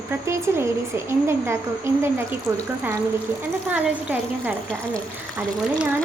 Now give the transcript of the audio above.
പ്രത്യേകിച്ച് ലേഡീസ് എന്തുണ്ടാക്കും, എന്തുണ്ടാക്കി കൊടുക്കും ഫാമിലിക്ക് എന്നൊക്കെ ആലോചിച്ചിട്ടായിരിക്കും കിടക്കുക അല്ലേ? അതുപോലെ ഞാനും.